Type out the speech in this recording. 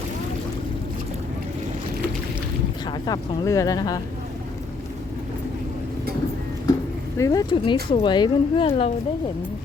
ขากลับของเรือแล้วนะคะ หรือว่าจุดนี้สวยเพื่อนๆเราได้เห็น